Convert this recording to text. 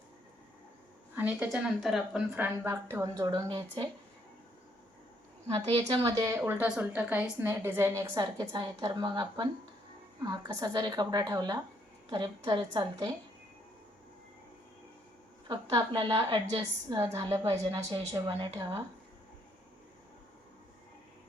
आणि त्याच्यानंतर आपण फ्रंट भाग ठेवून जोडून घ्यायचे. आता याच्यामध्ये उलटा सुलटा काहीच नाही, डिझाईन एकसारखीच आहे. तर मग आपण कसा जरी कपडा ठेवला तरी तरी चालते, फक्त आपल्याला ॲडजस्ट झालं पाहिजे ना, अशा हिशोबाने ठेवा.